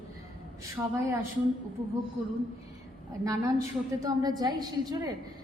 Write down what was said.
সবাই আসুন, উপভোগ করুন। নানান শোতে তো আমরা যাই শিলচরের।